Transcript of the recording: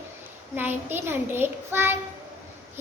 1905.